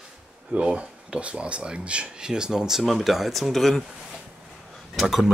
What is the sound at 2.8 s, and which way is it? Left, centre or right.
Speech, centre.